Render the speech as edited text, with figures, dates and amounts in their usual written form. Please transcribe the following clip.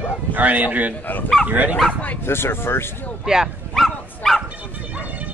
All right, Andrea, you ready? Is this her first? Yeah.